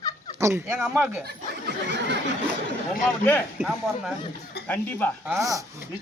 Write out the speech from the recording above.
எங்க அம்மாவுக்கு. உமாவுக்கு நான் பிறந்தேன். கண்டிப்பா. ஆ.